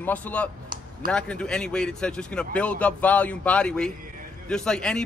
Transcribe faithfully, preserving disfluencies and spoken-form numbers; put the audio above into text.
Muscle up. Not gonna do any weighted sets, just gonna build up volume, body weight, just like any.